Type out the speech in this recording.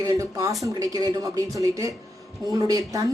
வேண்டும், பாசம் கிடைக்க வேண்டும் அப்படின்னு சொல்லிட்டு உங்களுடைய.